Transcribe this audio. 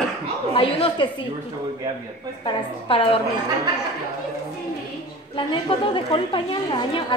Hay unos que sí. Para dormir. La neta, ¿cuándo dejó el pañal?